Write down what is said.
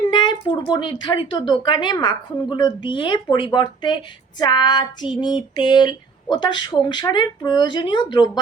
ন্যায় পূর্ব নির্ধারিত দোকানে মাখনগুলো দিয়ে পরিবর্তে চা, চিনি, তেল ও তার সংসারের প্রয়োজনীয় দ্রব্য।